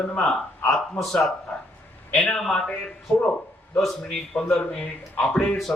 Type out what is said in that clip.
જીવનમાં આત્મસાત થાય એના માટે થોડો 10 મિનિટ, 15 મિનિટ આપણે.